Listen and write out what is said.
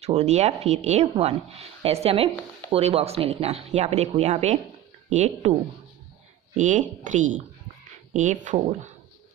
छोड़ दिया, फिर ये 1। ऐसे हमें पूरे बॉक्स में लिखना। यहाँ पे देखो, यहाँ पे ये 2, ये 3, ये 4।